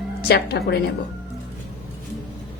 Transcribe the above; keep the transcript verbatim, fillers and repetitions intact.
চ্যাপটা করে নেব।